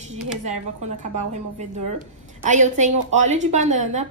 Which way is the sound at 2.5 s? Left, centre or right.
Right.